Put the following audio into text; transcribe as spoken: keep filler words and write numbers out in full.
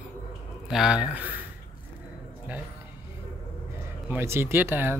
À, đấy. Mọi chi tiết.